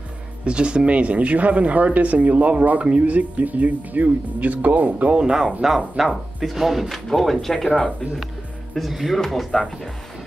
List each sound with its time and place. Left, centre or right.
0.5 s speech: right
5.2 s speech: centre
8.7 s speech: centre